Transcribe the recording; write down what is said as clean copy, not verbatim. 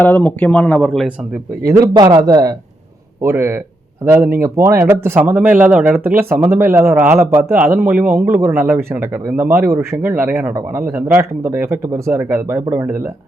முக்கியமான நபர்களை சந்திப்பு, எதிர்பாராத ஒரு, அதாவது நீங்கள் போன இடத்து சம்மந்தமே இல்லாத ஒரு இடத்துக்குள்ள சம்மந்தமே இல்லாத ஒரு ஆளை பார்த்து அதன் மூலியமாக உங்களுக்கு ஒரு நல்ல விஷயம் நடக்கிறது. இந்த மாதிரி ஒரு விஷயங்கள் நிறையா நடக்கும். அதனால் சந்திராஷ்டமத்தோட எஃபெக்ட் பெருசாக இருக்காது, பயப்பட வேண்டியதில்லை.